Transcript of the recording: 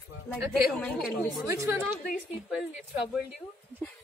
Like that woman can be. Which one of these people troubled you?